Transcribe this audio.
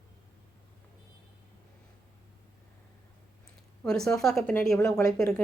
ஒரு சோஃபாக்கு பின்னாடி எவ்வளோ உழைப்பு இருக்குது.